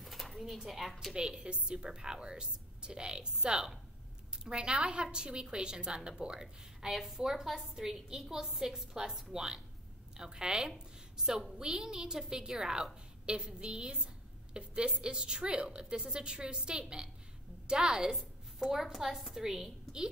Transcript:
We need to activate his superpowers today. So right now I have two equations on the board. I have 4 plus 3 equals 6 plus 1, okay? So we need to figure out if this is true, if this is a true statement. Does 4 plus 3